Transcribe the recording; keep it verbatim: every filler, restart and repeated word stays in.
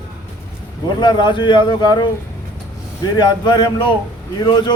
గొర్ల రాజు యాదవ్ గారు వీరి ఆధ్వర్యంలో ఈరోజు.